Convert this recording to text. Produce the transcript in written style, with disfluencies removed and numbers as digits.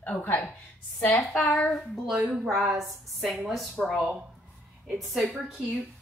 Okay, Sapphire Bluerise Seamless Bra. It's super cute.